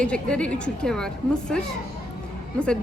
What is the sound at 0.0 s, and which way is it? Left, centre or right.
A woman's voice, centre.